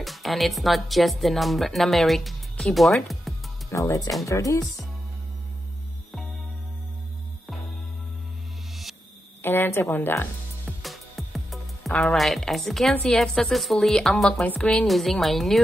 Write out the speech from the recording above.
And it's not just the numeric keyboard. Now let's enter this. And then tap on done. Alright, as you can see, I've successfully unlocked my screen using my new